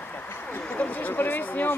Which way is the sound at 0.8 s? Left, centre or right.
Left.